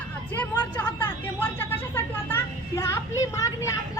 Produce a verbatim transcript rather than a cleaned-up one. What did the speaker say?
जे मोर्चा होता ते मोर्चा कशासाठी होता की आपली मागणी आपला.